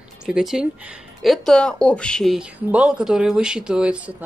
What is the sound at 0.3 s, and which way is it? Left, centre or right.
Speech, centre.